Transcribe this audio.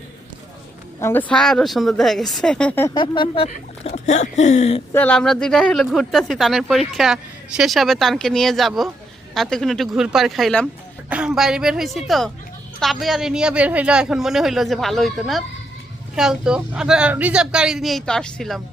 আমাকে স্যারও সুন্দর দেখা গেছে। চল আমরা দুইটা হলো ঘুরতেছি, তানের পরীক্ষা শেষ হবে, তানকে নিয়ে যাব। এতক্ষণ একটু ঘুরপার খাইলাম, বাইরে বের হয়েছি তো, তবে আর নিয়ে বের হইলো, এখন মনে হইলো যে ভালো হইতো না, খেলতো। আর রিজার্ভ গাড়ি নিয়েই তো আসছিলাম।